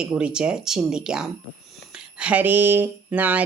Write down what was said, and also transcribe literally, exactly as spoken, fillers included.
കുറിച്ച് ചിന്തിക്കാം. ഹരേ.